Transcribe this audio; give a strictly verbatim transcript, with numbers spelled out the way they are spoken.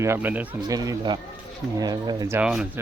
આપણે દર્શન કરી લીધા, હવે જવાનું છે.